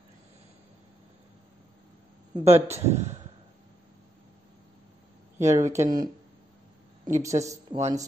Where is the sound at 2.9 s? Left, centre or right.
Right.